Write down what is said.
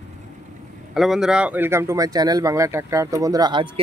Hello বন্ধুরা, welcome to my channel Bangla tractor. তো বন্ধুরা, আজকে